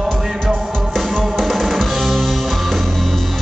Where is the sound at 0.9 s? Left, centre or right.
Centre.